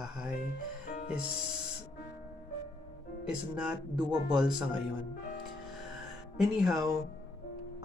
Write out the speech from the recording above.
Bahay is not doable sa ngayon. Anyhow,